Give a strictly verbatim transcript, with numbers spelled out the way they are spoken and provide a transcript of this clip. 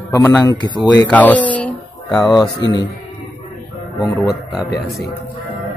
Pemenang giveaway kaos kaos ini Wong Ruwet Tapi Asik.